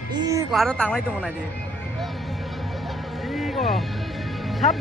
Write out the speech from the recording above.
Iko aro tanglai tongo naidi. Iko. Sab.